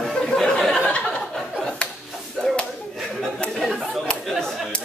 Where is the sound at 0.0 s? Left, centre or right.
Centre.